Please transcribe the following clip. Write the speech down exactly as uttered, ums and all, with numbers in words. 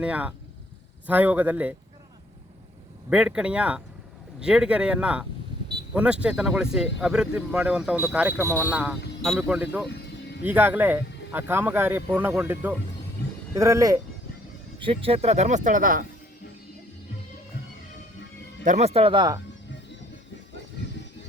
ಸಹಯೋಗದಲ್ಲಿ ಬೇಡ್ಕಣಿಯ ಜೇಡ್ಗೆರೆಯನ್ನು ಪುನಶ್ಚೇತನಗೊಳಿಸಿ ಅಭಿವೃದ್ಧಿ ಮಾಡುವಂಥ ಒಂದು ಕಾರ್ಯಕ್ರಮವನ್ನು ಹಮ್ಮಿಕೊಂಡಿದ್ದು, ಈಗಾಗಲೇ ಆ ಕಾಮಗಾರಿ ಪೂರ್ಣಗೊಂಡಿದ್ದು, ಇದರಲ್ಲಿ ಶ್ರೀ ಕ್ಷೇತ್ರ ಧರ್ಮಸ್ಥಳದ ಧರ್ಮಸ್ಥಳದ.